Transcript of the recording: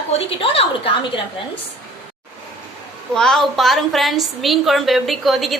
கொதிக்கிட்டோம், நான் உங்களுக்கு காமிக்கிறேன் ஃப்ரெண்ட்ஸ். வாவ், பாருங்க ஃப்ரெண்ட்ஸ், மீன் குழம்பு எப்படி கொதிக்குது.